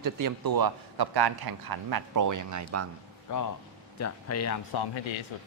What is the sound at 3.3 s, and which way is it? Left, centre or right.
Speech, left.